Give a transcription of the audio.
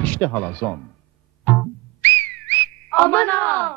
İşte Halazon. Aman ha!